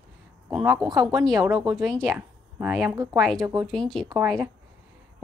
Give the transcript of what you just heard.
Nó cũng không có nhiều đâu cô chú anh chị ạ. Mà em cứ quay cho cô chú anh chị coi đó.